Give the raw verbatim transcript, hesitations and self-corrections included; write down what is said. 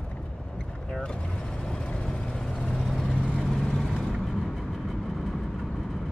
Here.